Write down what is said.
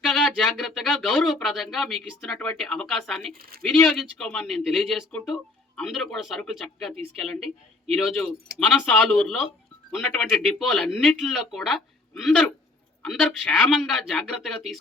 చక్కగా జాగ్రత్తగా గౌరవప్రదంగా మీకు ఇస్తున్నటువంటి అవకాశాన్ని వినియోగించుకోమని నేను తెలియజేసుకుంటూ అందరూ కూడా సరుకులు చక్కగా తీసుకెళ్ళండి. ఈరోజు మన సాలూరులో ఉన్నటువంటి డిపోలన్నింటిలో కూడా అందరూ క్షేమంగా జాగ్రత్తగా.